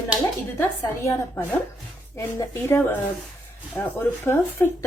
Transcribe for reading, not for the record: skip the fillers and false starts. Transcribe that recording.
அதனால இதுதான் சரியான பதம். இரவு ஒரு பெர்ஃபெக்ட்.